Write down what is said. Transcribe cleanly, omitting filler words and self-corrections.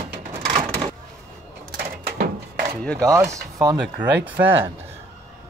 So yeah guys, found a great fan.